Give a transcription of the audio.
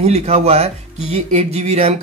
ही लिखा हुआ है कि ये 8 GB RAM.